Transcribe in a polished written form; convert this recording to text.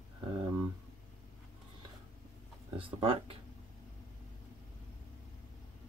There's the back.